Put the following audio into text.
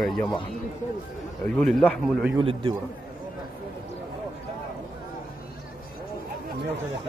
يا جماعة عيول اللحم والعيول الدورة.